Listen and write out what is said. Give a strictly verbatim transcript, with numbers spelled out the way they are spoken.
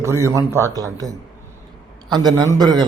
புரியுமான்னு பார்க்கலான்ட்டு அந்த நண்பர்கள்.